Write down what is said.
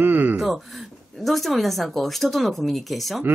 と、どうしても皆さんこう人とのコミュニケーション。